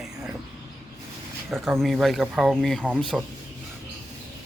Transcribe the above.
นะครับ แล้วก็มีใบกะเพรา มีหอมสด